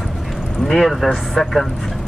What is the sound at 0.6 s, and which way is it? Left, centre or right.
Speech, centre.